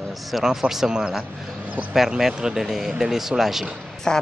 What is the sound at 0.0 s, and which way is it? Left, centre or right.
Speech, centre.